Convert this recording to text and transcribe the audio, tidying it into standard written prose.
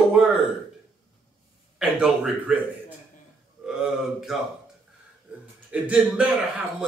Word and don't regret it. Oh, God. It didn't matter how much.